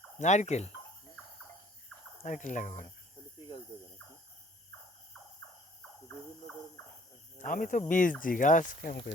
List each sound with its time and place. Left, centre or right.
0.2 s speech: left
2.2 s speech: left
7.3 s speech: left